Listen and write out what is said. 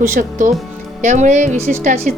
शकतो. यामुळे विशिष्ट अशी.